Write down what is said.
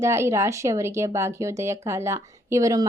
ಈ ರಾಶಿಯವರಿಗೆ ಭಾಗ್ಯೋದಯ ಕಾಲ. ಇವರು.